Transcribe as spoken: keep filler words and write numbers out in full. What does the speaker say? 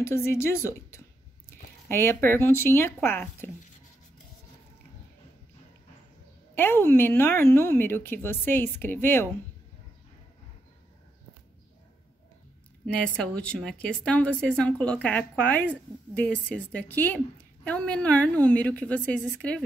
E dezoito. Aí, a perguntinha quatro. É o menor número que você escreveu? Nessa última questão, vocês vão colocar quais desses daqui é o menor número que vocês escreveram.